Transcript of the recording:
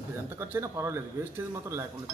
ఎంత ఖర్చు అయినా పర్వాలేదు, వేస్టేజ్ మాత్రం లేకుండా.